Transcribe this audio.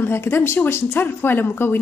هكذا نمشيو باش نتعرفوا على مكونات.